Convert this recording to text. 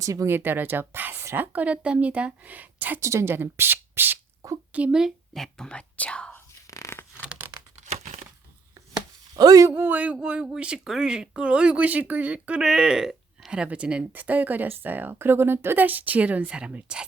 지붕에 떨어져 바스락거렸답니다. 찻주전자는 피식피식 콧김을 내뿜었죠. 어이구 어이구 어이구 시끌시끌 어이구 시끌시끌해. 할아버지는 투덜거렸어요. 그러고는 또다시 지혜로운 사람을